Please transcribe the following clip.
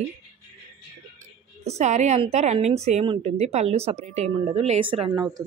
శారీ అంతా running same ఉంటుంది, పళ్ళు సపరేట్ ఏముండదు, లేస్ రన్ అవుతుంది.